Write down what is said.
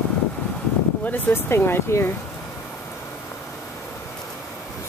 What is this thing right here?